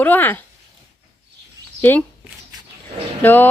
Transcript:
ดูฮะ จริง โด